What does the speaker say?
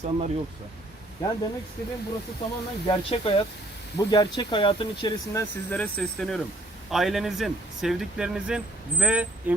İnsanlar yoksa. Yani demek istediğim burası tamamen gerçek hayat. Bu gerçek hayatın içerisinden sizlere sesleniyorum. Ailenizin, sevdiklerinizin ve